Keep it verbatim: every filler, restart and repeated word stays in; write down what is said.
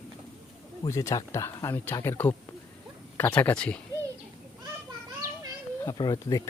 ওই যে চাকটা, আমি চাকের খুব কাছাকাছি, আপনারা হয়তো দেখতে।